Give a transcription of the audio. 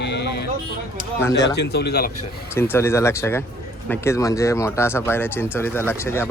नंद्याला? चिंचवलीचा लक्ष आहे. चिंचोलीचा लक्ष काय? नक्कीच, म्हणजे मोठा असा पायऱ्या चिंचोलीचा लक्ष. जे.